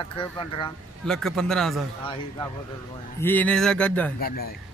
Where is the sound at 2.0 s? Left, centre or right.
Centre.